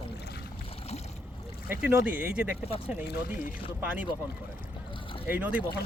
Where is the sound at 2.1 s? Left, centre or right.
Right.